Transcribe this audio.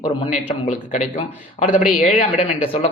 ஒரு முன்னேற்றம் உங்களுக்கு கிடைக்கும். அடுத்தபடி 7ஆம் இடம் என்று சொல்ல.